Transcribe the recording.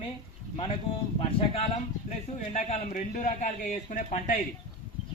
మనకు వర్షాకాలం ప్లస్ ఎండాకాలం రెండు రకాలుగా వేసుకునే పంట ఇది.